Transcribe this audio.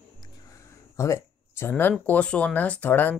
હવે જનન કોષોના સ્થળાંતર.